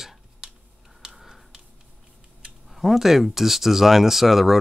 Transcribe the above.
Why don't they just design this side of the road